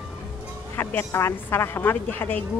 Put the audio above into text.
حبيت طبعا الصراحة ما بدي حدا يقول.